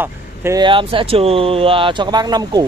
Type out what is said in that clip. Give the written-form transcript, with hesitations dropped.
Thì em sẽ trừ cho các bác 5 củ.